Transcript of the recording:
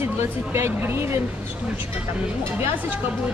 25 гривен штучка. Там, ну, вязочка будет.